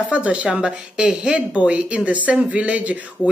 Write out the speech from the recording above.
Tafadzwa Shamba, a head boy in the same village.